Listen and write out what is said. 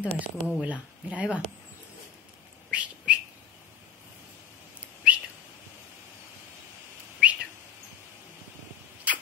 Es cómo vuela. Mira, Eva.